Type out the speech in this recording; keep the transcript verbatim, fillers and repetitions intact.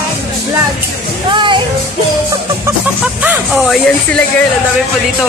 Vlog. Hi! Oh, yan sila girl. Ang dami po dito.